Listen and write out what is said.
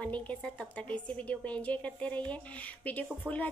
Morning के साथ। तब तक इसी वीडियो को एंजॉय करते रहिए, वीडियो को फुल।